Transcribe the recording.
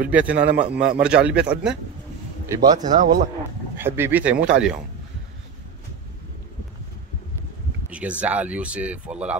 بالبيت هنا، أنا ما رجع للبيت عندنا، يبات هنا والله، يحب يبيته يموت عليهم. إيش قد زعل يوسف والله العظيم.